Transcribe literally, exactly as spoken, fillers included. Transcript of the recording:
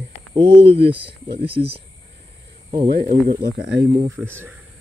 All of this, like this is, oh wait, and we got like an amorphous.